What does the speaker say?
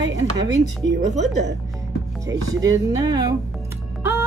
And having tea with Linda. In case you didn't know.